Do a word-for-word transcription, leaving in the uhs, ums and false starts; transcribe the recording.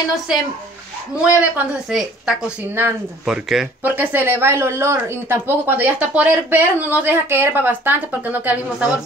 No se mueve cuando se está cocinando. ¿Por qué? Porque se le va el olor y tampoco cuando ya está por hervir no nos deja que herva bastante porque no queda el mismo sabor.